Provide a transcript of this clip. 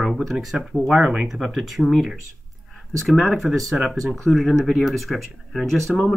With an acceptable wire length of up to 2 meters. The schematic for this setup is included in the video description, and in just a moment